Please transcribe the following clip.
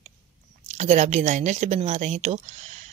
अगर आप डिज़ाइनर से बनवा रहे हैं तो।